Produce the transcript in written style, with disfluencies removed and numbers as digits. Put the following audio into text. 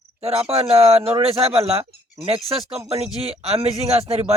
तर आपण नरोडे साहेबांना नेक्सस कंपनीची अमेझिंग असणारी.